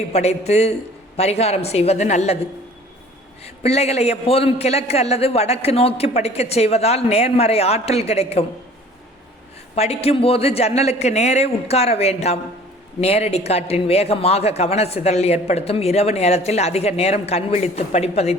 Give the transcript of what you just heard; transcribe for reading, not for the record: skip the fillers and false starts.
படைத்து பரிகாரம் செய்வது நல்லது. பிள்ளைகளை எப்போதும் கிழக்கு அல்லது வடக்கு நோக்கி படிக்கச் செய்வதால் நேர்மறை ஆற்றல் கிடைக்கும். படிக்கும்போது ஜன்னலுக்கு நேரே உட்கார வேண்டாம். நேரடி காற்றின் வேகமாக கவன சிதறல் ஏற்படுத்தும். இரவு நேரத்தில் அதிக நேரம் கண் விழித்து படிப்பதை.